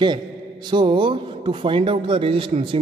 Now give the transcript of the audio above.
Okay, so to find out the resistance, you